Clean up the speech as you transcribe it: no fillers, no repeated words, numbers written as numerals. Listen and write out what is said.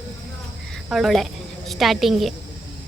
ಅವಳೆ ಸ್ಟಾರ್ಟಿಂಗ್ಗೆ.